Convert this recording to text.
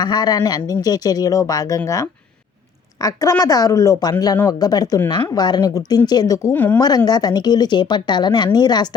ఆహారాన్ని అందించే చర్యలో భాగంగా అక్రమదారుల్లో పండ్లను ఒగ్గబెడుతున్న వారిని గుర్తించేందుకు ముమ్మరంగా తనిఖీలు చేపట్టాలని అన్ని రాష్ట్ర.